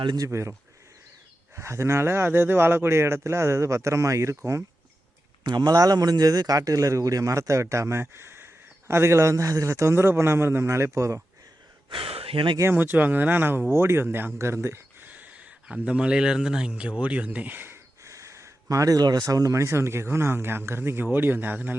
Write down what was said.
அழிஞ்சு போயிடும். அதனால அது அது வாழக்கூடிய இடத்துல அது அது பத்திரமா இருக்கும். நம்மளால் முடிஞ்சது காட்டுகளில் இருக்கக்கூடிய மரத்தை வெட்டாமல் அதுகளை தொந்தரவு பண்ணாமல் இருந்தோம்னாலே போதும். எனக்கு ஏன் மூச்சு வாங்குதுன்னா, நான் ஓடி வந்தேன் அங்கேருந்து, அந்த மலையிலேருந்து நான் இங்கே ஓடி வந்தேன். மாடுகளோட சவுண்டு, மணி சவுண்டு கேட்கவும் நான் அங்கேருந்து இங்கே ஓடி வந்தேன். அதனால.